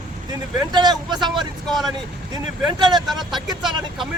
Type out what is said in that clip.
దీన్ని వెంటనే ఉపసంహరించుకోవాలని, దీన్ని వెంటనే ధర తగ్గించాలని.